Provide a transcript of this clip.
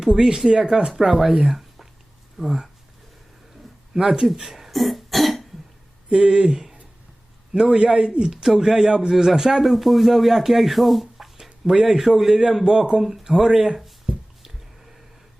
Повісти, яка справа є. О. Значить, і, ну, то вже я буду за себе повідав, як я йшов, бо я йшов лівим боком гори.